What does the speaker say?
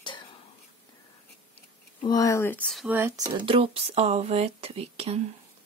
While it's wet, the drops are wet, we can